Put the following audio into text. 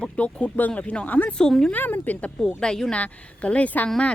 บักจกขุดเบิ่งแล้วพี่น้องเอามันซุ่มอยู่นะมันเป็นตะปลูกได้อยู่นะก็เลยสั่งมา